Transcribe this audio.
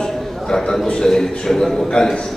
Tratándose de elecciones locales.